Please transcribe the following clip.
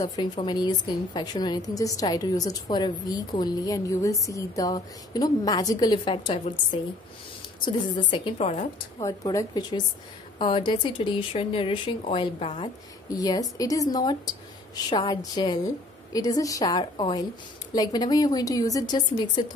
Suffering from any skin infection or anything, just try to use it for a week only and you will see the, you know, magical effect, I would say. So this is the second product, third product, which is Desi Tradition Nourishing Oil Bath. Yes, it is not shower gel, it is a shower oil. Like whenever you're going to use it, just mix it.